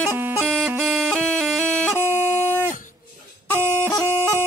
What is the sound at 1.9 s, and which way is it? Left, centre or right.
Music, left.